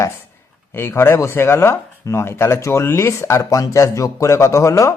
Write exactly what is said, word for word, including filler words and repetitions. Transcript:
ব্যাস, এই ঘরে বসে গেল নয়। তাহলে চল্লিশ আর পঞ্চাশ যোগ করে কত হলো?